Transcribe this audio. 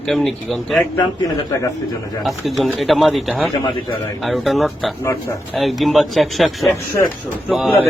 কেমনি কি কন্ত? একদম 3000 টাকা আজকের জন্য যান। আজকের জন্য এটা মাদিটা, হ্যাঁ? এটা মাদিটা, রাইট। আর ওটা নটটা। নটটা। এক ডিম বাচ্চা 100 100। 100 100। চোখগুলো।